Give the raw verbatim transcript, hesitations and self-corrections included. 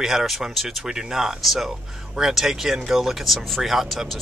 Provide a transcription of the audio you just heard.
We had our swimsuits, we do not. So we're gonna take you and go look at some free hot tubs.